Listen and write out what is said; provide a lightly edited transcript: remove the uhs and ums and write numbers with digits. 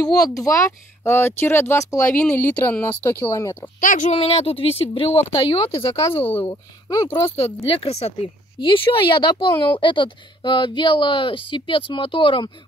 Всего 2-2,5 литра на 100 километров. Также у меня тут висит брелок Toyota, заказывал его, ну, просто для красоты. Еще я дополнил этот велосипед с мотором.